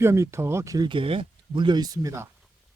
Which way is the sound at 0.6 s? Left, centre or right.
Right.